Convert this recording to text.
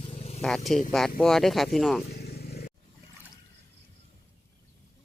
บาทถือบาทบัวเด้อค่ะพี่น้อง